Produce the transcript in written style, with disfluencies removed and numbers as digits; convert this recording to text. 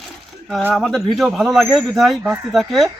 আমাদের ভিডিও ভালো লাগে বিধায় ভাস্তি তাকে।